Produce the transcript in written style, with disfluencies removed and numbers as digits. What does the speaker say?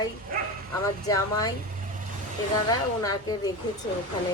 আমার জামাই, এনারা ওনাকে রেখেছে ওখানে।